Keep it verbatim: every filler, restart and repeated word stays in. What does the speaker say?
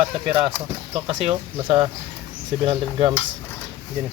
Apat na piraso. Ito kasi oh, nasa seven hundred grams. Din.